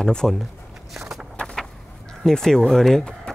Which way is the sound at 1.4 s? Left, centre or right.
Centre.